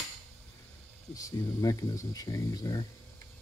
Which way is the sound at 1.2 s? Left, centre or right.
Left.